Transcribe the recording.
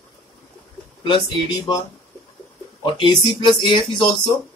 plus AD bar, और AC plus AF is also